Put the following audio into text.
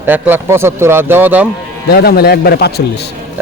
1,75,000। আর দেওয়া দাম? দেওয়া দাম হলে একবারে 45।